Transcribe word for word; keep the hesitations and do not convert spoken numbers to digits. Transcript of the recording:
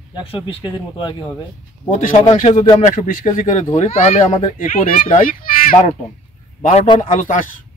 একশো বিশ কেজির মতো আর কি হবে। প্রতি শতাংশে যদি আমরা একশো বিশ কেজি করে ধরি তাহলে আমাদের একরে প্রায় বারো টন বারো টন আলু চাষ।